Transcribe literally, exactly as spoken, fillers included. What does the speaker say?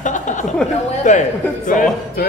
对，昨天昨天。